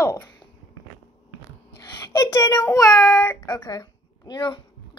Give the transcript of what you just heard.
It didn't work. Okay, you know.